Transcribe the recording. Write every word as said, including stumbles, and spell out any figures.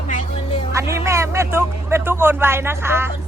อันนี้แม่แม่ตุ๊กแม่ตุ๊กโอนไวนะคะ